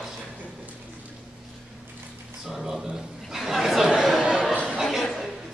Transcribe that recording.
Sorry about that. I can't.